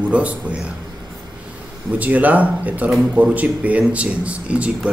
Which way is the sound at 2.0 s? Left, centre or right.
Centre.